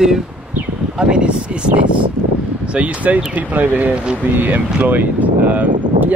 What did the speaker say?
I mean, it's this. So you say the people over here will be employed.